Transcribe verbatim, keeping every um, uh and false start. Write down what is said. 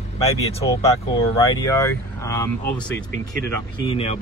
Maybe a talkback or a radio. Um, obviously it's been kitted up here now.